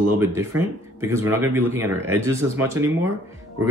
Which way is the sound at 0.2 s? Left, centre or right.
Centre.